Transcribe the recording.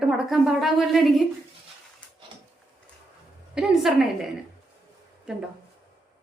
മടക്കാൻ പാടാവുമല്ലോ എനിക്ക്. ഒരു അനുസരണയില്ലേ അതിന്? കണ്ടോ?